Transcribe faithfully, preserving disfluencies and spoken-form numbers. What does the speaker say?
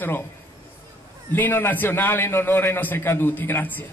L'inno nazionale in onore ai nostri caduti. Grazie.